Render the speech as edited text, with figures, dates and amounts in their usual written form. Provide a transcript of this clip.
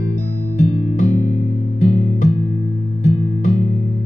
(no speech)